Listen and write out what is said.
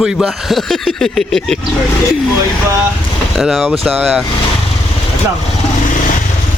Boy ba? Boy ba? Ano, kamusta ka? Lang.